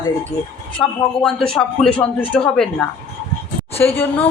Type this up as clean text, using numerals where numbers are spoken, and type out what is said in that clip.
সব ভগবান তো সব ফুলে সন্তুষ্ট হবেন না। সেই জন্য।